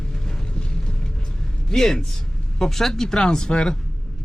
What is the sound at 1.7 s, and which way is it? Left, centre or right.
Speech, centre.